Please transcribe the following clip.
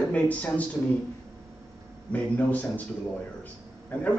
That made sense to me made no sense to the lawyers. And every